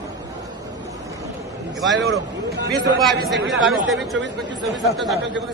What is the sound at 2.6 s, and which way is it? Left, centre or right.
Speech, right.